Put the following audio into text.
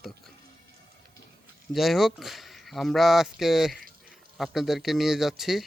যাই হোক, আমরা আজকে আপনাদেরকে নিয়ে যাচ্ছি।